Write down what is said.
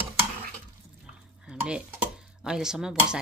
हामीले अहिलेसम्म।